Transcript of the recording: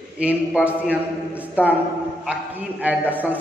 In Persian Stan Akin at the.